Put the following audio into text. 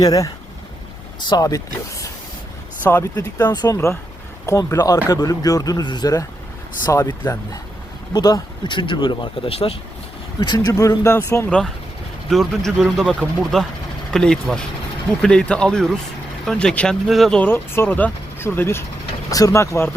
Yere sabitliyoruz. Sabitledikten sonra komple arka bölüm gördüğünüz üzere sabitlendi. Bu da üçüncü bölüm arkadaşlar. Üçüncü bölümden sonra dördüncü bölümde bakın burada plate var. Bu plate'i alıyoruz. Önce kendimize doğru, sonra da şurada bir tırnak vardı.